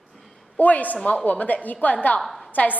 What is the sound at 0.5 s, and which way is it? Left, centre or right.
A woman's voice, left.